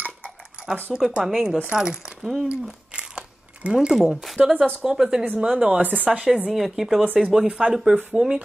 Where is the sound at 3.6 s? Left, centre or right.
Right.